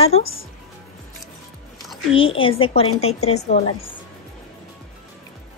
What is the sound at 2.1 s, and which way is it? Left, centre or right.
A woman's voice, centre.